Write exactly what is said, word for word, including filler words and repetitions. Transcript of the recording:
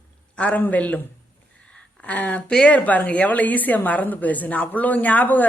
அறம் வெல்லும். பேர் பாருங்கள், எவ்வளோ ஈஸியாக மறந்து போயிடுச்சுன்னு. அவ்வளோ ஞாபகம்.